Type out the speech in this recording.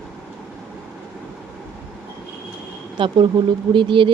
তারপর হলুদ গুঁড়ি দিয়ে।